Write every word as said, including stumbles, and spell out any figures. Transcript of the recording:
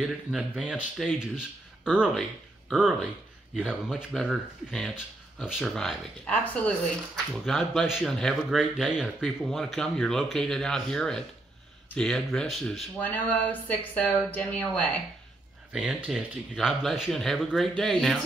Get it in advanced stages early, early, you have a much better chance of surviving it. Absolutely. Well, God bless you and have a great day. And if people want to come, you're located out here at, the address is one oh oh six oh Demio Way. Fantastic. God bless you and have a great day now.